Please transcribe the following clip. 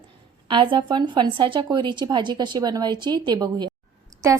आज आपण फणसाच्या कोयरीची भाजी कशी बनवायची ते बघूया.